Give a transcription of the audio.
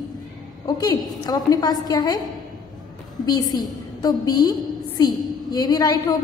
Okay, अब अपने पास क्या है BC, तो BC ये भी राइट होगा।